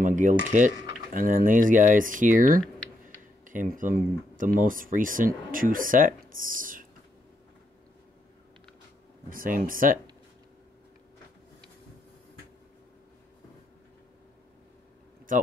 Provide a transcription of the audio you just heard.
A Guildkit. And then these guys here came from the most recent two sets. The same set. So